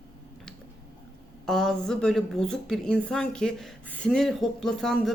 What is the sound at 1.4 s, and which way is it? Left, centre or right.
A woman's voice, centre.